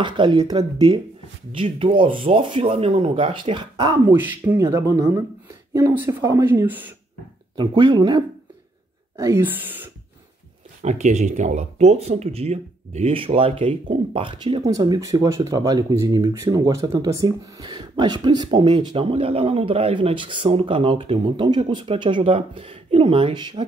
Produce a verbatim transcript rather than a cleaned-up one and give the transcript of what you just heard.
Marca a letra D de Drosophila melanogaster, a mosquinha da banana, e não se fala mais nisso. Tranquilo, né? É isso. Aqui a gente tem aula todo santo dia. Deixa o like aí, compartilha com os amigos se gosta do trabalho, com os inimigos se não gosta tanto assim. Mas principalmente, dá uma olhada lá no Drive, na descrição do canal, que tem um montão de recursos para te ajudar. E no mais,